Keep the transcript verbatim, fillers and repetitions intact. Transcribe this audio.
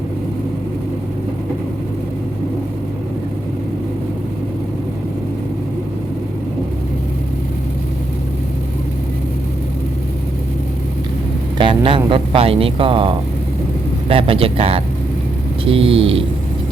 การนั่งรถไฟนี้ก็ได้บรรยากาศ ที่